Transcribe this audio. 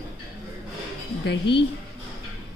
दही।